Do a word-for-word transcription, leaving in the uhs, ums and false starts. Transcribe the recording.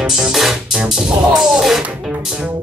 Oh!